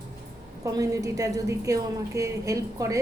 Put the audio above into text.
কমিউনিটিটা যদি কেউ আমাকে হেল্প করে।